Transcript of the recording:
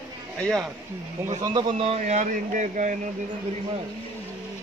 ஐயா, உங்க சொந்த பந்தம் யாரு, எங்க இருக்கா, என்னன்னு தெரியுமா?